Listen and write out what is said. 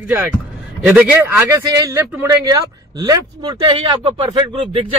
जाएगा। ये देखिए आगे से यही लेफ्ट मुड़ेंगे आप, लेफ्ट मुड़ते ही आपको परफेक्ट ग्रुप दिख जाएगा।